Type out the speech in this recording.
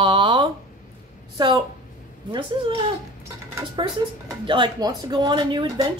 So this is this person's like wants to go on a new adventure.